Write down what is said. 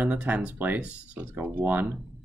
In the tens place, so let's go 1,